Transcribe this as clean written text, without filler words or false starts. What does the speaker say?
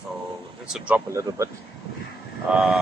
So it needs to drop a little bit.